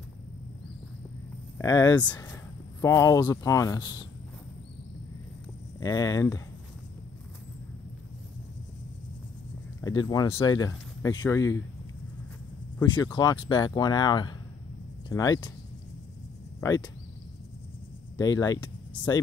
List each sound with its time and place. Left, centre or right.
1.6 s speech: centre
5.8 s speech: centre
9.8 s speech: centre
12.7 s speech: centre
16.6 s speech: centre
18.1 s speech: centre